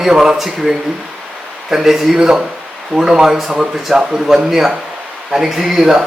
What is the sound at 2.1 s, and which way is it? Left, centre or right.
A man's voice, centre.